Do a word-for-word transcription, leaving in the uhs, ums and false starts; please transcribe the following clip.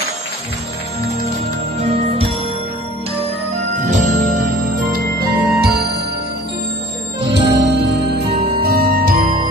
(no speech)